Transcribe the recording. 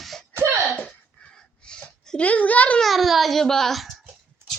Rüzgar nerede acaba?